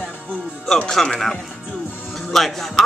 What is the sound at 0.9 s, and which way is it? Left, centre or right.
Speech, centre.